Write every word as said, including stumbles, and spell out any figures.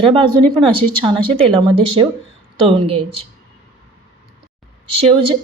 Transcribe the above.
दुसऱ्या बाजूने पण अशी छान अशी तेलामध्ये शेव तळून घ्यायची. शेव.